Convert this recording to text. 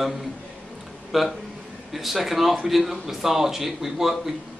But in the second half we didn't look lethargic. We worked. We